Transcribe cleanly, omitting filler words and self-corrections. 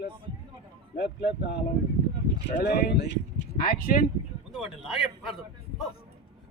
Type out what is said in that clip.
Left, left, అలా ఉండు. Rolling. Action. ముందు వాడిని లాగే.